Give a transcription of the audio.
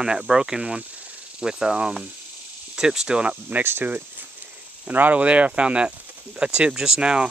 That broken one with a tip still next to it. And right over there I found that a tip just now.